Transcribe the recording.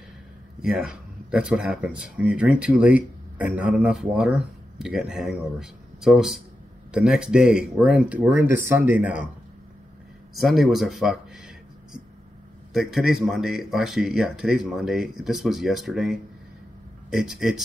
Yeah, that's what happens. When you drink too late and not enough water, you get hangovers. So the next day, we're into Sunday now. Sunday was a fuck. Like today's Monday. Actually, yeah, today's Monday. This was yesterday. It's